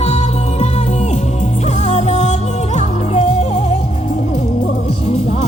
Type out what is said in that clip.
사랑이라니 사랑이란 게 그 무엇인가.